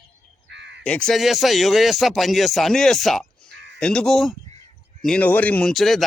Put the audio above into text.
Exercise చేస్తా, యోగా చేస్తా, పని చేస్తా, అన్నీ చేస్తా. ఎందుకు? నేను ఎవరిని ముంచలే.